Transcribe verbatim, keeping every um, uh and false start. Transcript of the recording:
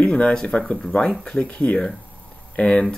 Really nice if I could right click here and